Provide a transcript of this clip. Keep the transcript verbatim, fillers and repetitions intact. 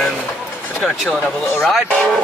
Um, just gonna chill and have a little ride.